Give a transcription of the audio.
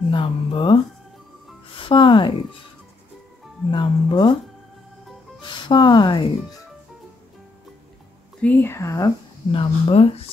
Number 5. Number 5. We have number